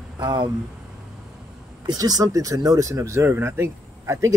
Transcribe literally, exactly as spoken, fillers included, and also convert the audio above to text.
Um, it's just something to notice and observe. And I think I think.